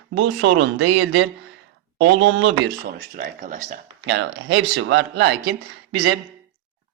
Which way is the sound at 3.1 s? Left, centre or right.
Right.